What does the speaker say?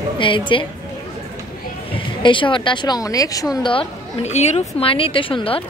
এই যে এই শহরটা আসলে অনেক সুন্দর, মানে ইউরোপ মানেই তো সুন্দর।